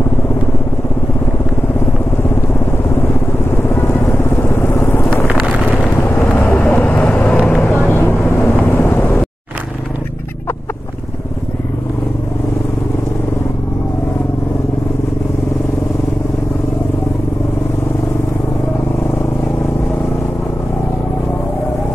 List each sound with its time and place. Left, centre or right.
3.6 s vehicle: left